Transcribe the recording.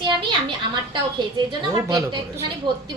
আমি আমারটাও খেয়েছি, এই জন্য আমার খুব ভালো করেছো। পেটটা একটুখানি ভর্তি।